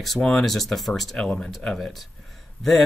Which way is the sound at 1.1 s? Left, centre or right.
Centre.